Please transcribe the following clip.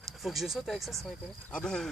Faut que je saute avec ça, sans déconner. Ah bah.